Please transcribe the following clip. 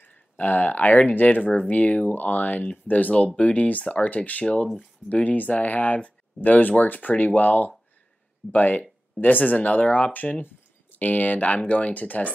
I already did a review on those little booties, the Arctic Shield booties that I have. Those worked pretty well, but this is another option, and I'm going to test